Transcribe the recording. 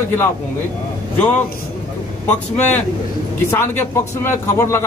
खिलाफ होंगे, जो पक्ष में, किसान के पक्ष में खबर लगा।